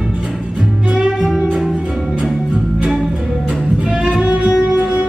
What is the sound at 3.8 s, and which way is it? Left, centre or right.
Music, right.